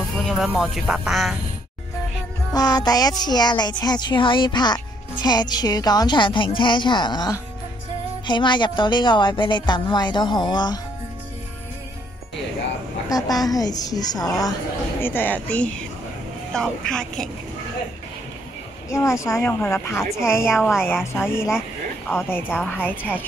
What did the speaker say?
款咁樣望住爸爸。哇！第一次啊，嚟赤柱可以泊赤柱廣場停車場啊，起碼入到呢個位俾你等位都好啊。爸爸去廁所啊，呢度有啲 dog parking。因為想用佢個泊車優惠啊，所以呢，我哋就喺赤